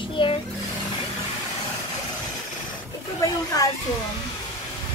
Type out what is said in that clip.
Here. Ito ba yung calcium?